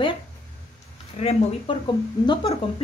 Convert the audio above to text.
Removí no por completo.